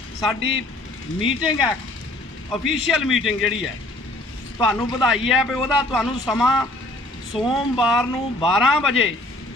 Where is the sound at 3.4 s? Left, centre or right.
Left.